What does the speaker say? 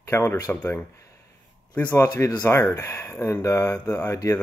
Calendar something leaves a lot to be desired. And the idea